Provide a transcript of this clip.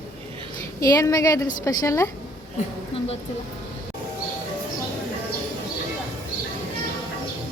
ಏನು ಮ್ಯಾಗ ಇದ್ರ ಸ್ಪೆಷಲ್? ನಂಗೆ ಗೊತ್ತಿಲ್ಲ.